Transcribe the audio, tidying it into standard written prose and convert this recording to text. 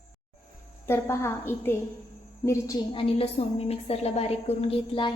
तर पहा, इथे मिरची आणि लसूण मी मिक्सरला बारीक करून घेतला आहे.